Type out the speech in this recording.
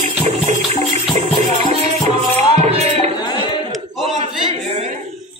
ఓ మంత్రి.